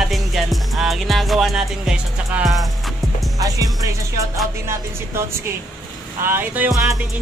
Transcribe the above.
Natin dyan, ginagawa natin guys, at saka syempre sa shout out din natin si Totski. Ito yung ating